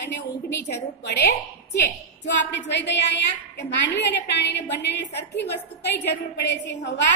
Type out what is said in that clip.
અને ઊંઘની જરૂર પડે છે. જો આપણે જોઈ ગયા અહીંયા કે માનવી અને પ્રાણીને બંનેને સરખી વસ્તુ કઈ જરૂર પડે છે? હવા.